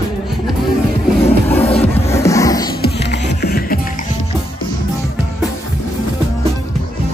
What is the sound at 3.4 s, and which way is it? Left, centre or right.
Music, left.